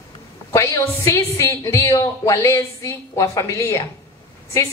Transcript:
Kwa hiyo sisi ndio walezi wa familia. Sisi.